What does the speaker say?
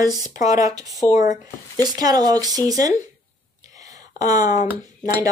Product for this catalog season. $9.